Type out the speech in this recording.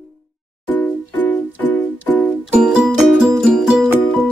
(no speech)